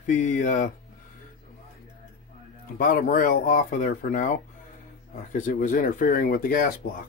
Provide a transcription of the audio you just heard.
The bottom rail off of there for now because it was interfering with the gas block.